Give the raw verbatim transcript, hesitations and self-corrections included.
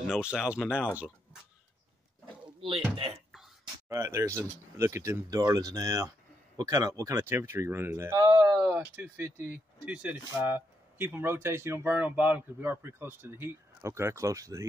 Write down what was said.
No salmonella. Lit that. All right, there's them. Look at them darlings now. What kind of what kind of temperature are you running at? Uh, two fifty, two seventy-five. Keep them rotating. You don't burn on bottom because we are pretty close to the heat. Okay, close to the heat.